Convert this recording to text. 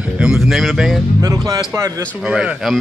And what's the name of the band? Middle Class Party. That's what we are. All right. I'm